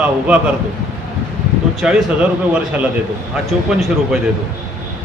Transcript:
उभा करतो तो 40,000 रुपये वर्षाला देतो, हा 5400 रुपये देतो.